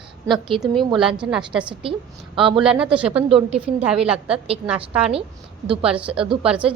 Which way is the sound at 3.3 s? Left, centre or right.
Right.